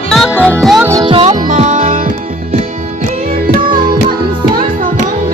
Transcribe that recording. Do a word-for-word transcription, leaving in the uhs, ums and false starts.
Kong ko mi chom ma.